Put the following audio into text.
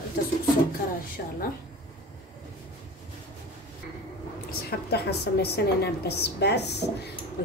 Intaas kusoo karaa insha Allah. Asxaabta, waxaan sameysanaynaa basbaas.